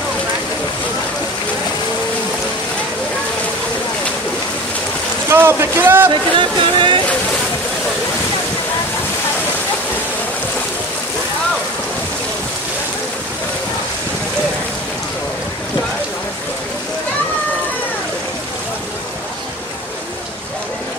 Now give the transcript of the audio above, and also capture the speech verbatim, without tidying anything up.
Go, pick it up! Pick it up, Connor!